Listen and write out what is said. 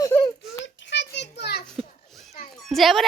যেমন।